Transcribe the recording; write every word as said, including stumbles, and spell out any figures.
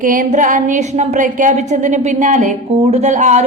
കേന്ദ്ര അന്വേഷണം പ്രഖ്യാപിച്ചതിനു പിന്നാലെ കൂടുതൽ.